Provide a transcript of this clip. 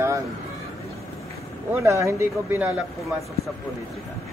Yan. Una, hindi ko binalak pumasok sa politika.